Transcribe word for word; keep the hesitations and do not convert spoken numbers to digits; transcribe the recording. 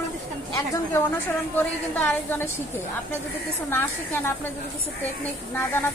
একজনকে অনুসরণ করেই কিন্তু আরেকজনে শিখে। আপনি যদি কিছু না শিখেন, আপনি যদি কিছু টেকনিক না জানা।